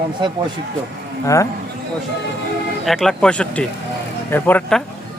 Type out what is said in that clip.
65। হ্যাঁ, 1,65,000। এরপরেরটা?